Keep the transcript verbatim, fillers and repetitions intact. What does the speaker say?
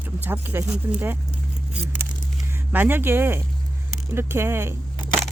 좀 잡기가 힘든데, 음. 만약에 이렇게.